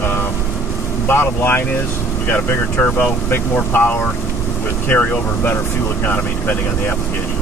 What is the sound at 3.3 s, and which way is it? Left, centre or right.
Speech, left.